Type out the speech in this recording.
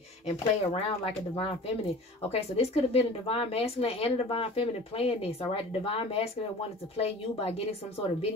and play around like a divine feminine. Okay, so this could have been a divine masculine and a divine feminine playing this, all right? The divine masculine wanted to play you by getting some sort of video.